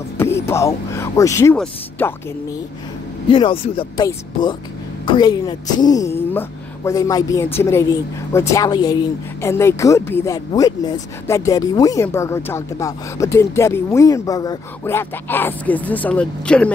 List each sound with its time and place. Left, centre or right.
0.2 s speech: centre
3.3 s a woman's voice: left; by 16.7 s centre